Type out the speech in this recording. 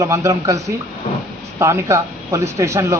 అందరం కలిసి స్థానిక పోలీస్ స్టేషన్లో.